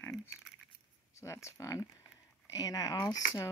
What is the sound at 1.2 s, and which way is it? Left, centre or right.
Speech, left.